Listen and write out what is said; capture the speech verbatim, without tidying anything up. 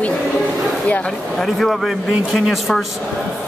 Win. Yeah. How do, how do you feel about being Kenya's first?